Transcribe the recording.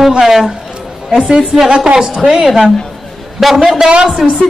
Pour essayer de se les reconstruire. Dormir dehors, c'est aussi